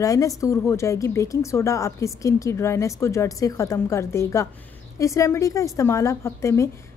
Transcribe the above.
Dryness दूर हो जाएगी। बेकिंग सोडा आपकी स्किन की ड्राइनेस को जड़ से ख़त्म कर देगा। इस रेमेडी का इस्तेमाल आप हफ्ते में